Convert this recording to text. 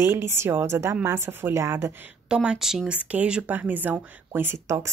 Deliciosa da massa folhada, tomatinhos, queijo parmesão com esse toque.